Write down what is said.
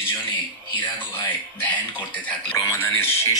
নির্জনে হীরা গুহায় ধ্যান করতে থাকলেন। রমাদানের শেষ।